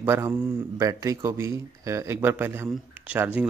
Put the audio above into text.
बार हम बैटरी को भी एक बार पहले हम चार्जिंग।